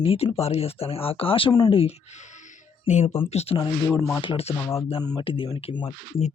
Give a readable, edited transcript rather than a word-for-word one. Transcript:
నీతిని పారజేస్తాను, ఆకాశం నుండి నేను పంపిస్తున్నానని దేవుడు మాట్లాడుతున్న వాగ్దానం బట్టి దేవునికి.